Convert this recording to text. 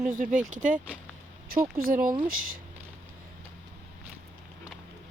Belki de. Çok güzel olmuş.